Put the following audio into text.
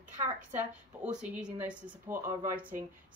Character, but also using those to support our writing.